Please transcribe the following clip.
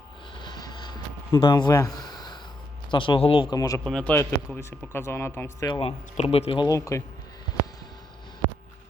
BMW. Та, що головка, може, пам'ятаєте, колись я показував, вона там стояла з пробитою головкою.